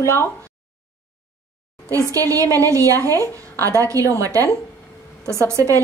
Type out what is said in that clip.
पुलाव। तो इसके लिए मैंने लिया है आधा किलो मटन। तो सबसे पहले